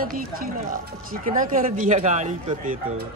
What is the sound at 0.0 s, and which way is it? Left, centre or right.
Speech, right.